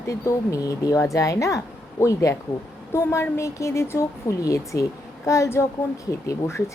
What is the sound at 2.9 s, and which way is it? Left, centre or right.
A woman's voice, left.